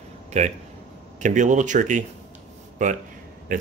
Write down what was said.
Okay, can be a little tricky, but it's